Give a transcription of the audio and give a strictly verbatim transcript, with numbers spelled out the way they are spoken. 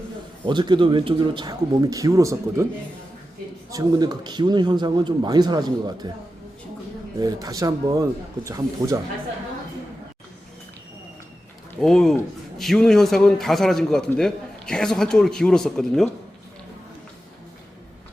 어저께도 왼쪽으로 자꾸 몸이 기울었었거든. 지금 근데 그 기우는 현상은 좀 많이 사라진 것 같아. 예, 다시 한번 그렇죠, 한번 보자. 어우, 기우는 현상은 다 사라진 것 같은데 계속 한쪽으로 기울었었거든요.